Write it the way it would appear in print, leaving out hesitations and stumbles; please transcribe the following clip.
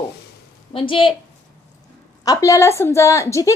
म्हणजे आपल्याला समजा जिथे.